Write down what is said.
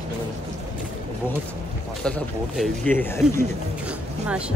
बहुत माशाल्लाह बहुत हैवी है यार। माशाल्लाह।